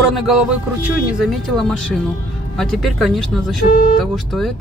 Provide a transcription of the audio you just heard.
Головой кручу и не заметила машину. А теперь, конечно, за счет того, что это.